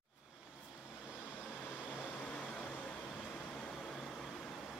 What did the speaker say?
(no speech)